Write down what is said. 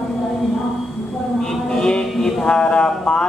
PPA की धारा 5।